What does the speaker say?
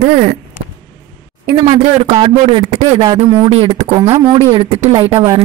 இந்த மாதிரி ஒரு கார்ட்போர்டு எடுத்துகிட்டு ஏதாவது மூடி எடுத்துக்கோங்க. மூடி எடுத்துகிட்டு லைட்டாக வரைஞ்சி.